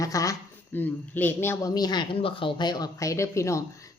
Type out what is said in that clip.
นะคะ เลขแนวบ่มีฮากมันบ่เข้าไผออกไผเด้อพี่น้อง